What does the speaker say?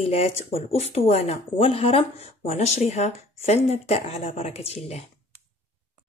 والأسطوانة والهرم ونشرها. فلنبدأ على بركة الله.